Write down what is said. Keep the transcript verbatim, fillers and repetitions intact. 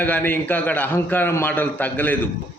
కానీ ఇంకా అక్కడ అహంకారం మాటలు తగ్గలేదు.